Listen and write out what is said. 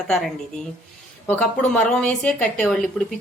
కడతారండి. ఇది ఒకప్పుడు మర్వం వేసే కట్టేవాళ్ళు, ఇప్పుడు.